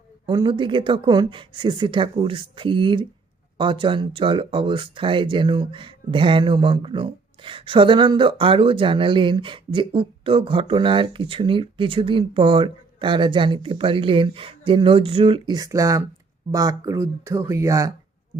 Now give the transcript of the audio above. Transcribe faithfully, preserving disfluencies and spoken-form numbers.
অন্যদিকে তখন শ্রী শ্রী ঠাকুর স্থির অচঞ্চল অবস্থায় যেন ধ্যানমগ্ন। সদানন্দ আরও জানালেন যে উক্ত ঘটনার কিছু কিছুদিন পর তারা জানিতে পারিলেন যে নজরুল ইসলাম বাকরুদ্ধ হইয়া।